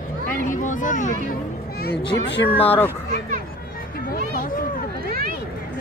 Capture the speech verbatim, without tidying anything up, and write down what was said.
And he was a relative Egyptian Maroc. कि बहुत fast होते थे, पता है?